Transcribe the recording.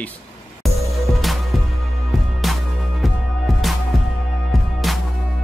Peace.